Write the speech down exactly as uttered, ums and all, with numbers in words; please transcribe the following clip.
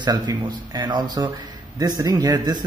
Selfie modes. And also this ring here, this